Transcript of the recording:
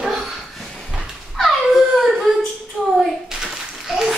I love this toy.